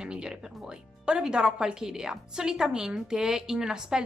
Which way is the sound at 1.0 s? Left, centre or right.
Right.